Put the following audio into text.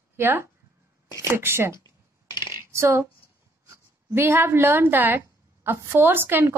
Here, friction. So we have learned that a force can